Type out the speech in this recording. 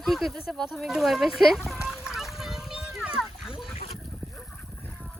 ঠিক হইতেছে, প্রথমে একটু ভয় পাইছে।